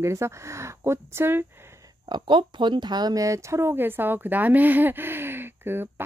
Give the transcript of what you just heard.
그래서 꽃을 꽃 본 다음에 초록에서 그 다음에 그